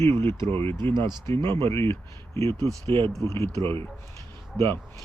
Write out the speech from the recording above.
Півлітрові, 12 номер, і тут стоять двохлітрові. Да.